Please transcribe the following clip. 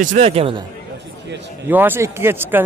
Ichida aka mana. Yoshi 2 ga chiqqan.